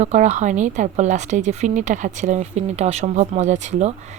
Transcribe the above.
করা হয়নি। তারপর লাস্টে এই যে ফিন্নিটা খাচ্ছিলাম, এই ফিন্নিটা অসম্ভব মজা ছিল।